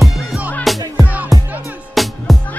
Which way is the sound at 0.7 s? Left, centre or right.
Centre.